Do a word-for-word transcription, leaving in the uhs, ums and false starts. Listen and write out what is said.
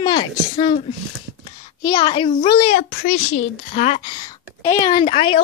Much. So, yeah, I really appreciate that. And I